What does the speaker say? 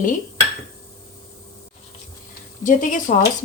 ಜೊತೆಗೆ ಸಾಸ್.